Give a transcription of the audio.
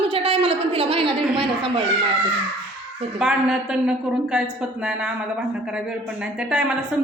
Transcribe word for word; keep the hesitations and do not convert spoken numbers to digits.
टायमाला पण तिला महिना दीड महिना सांभाळली माझ्यापाशी. भांडणं तणणं करून काहीच होत नाही ना, आम्हाला भांडणं करायला वेळ पण नाही त्या टायमाला.